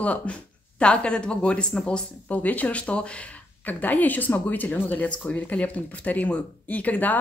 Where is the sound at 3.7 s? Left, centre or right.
Left.